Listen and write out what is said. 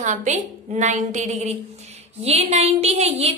यहाँ पे 90 डिग्री, ये 90 है, ये।